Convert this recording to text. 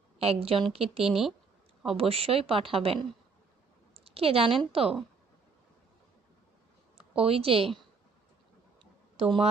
একজনকে তিনি অবশ্যই পাঠাবেন। কে জানেন তো? ওই যে তোমার।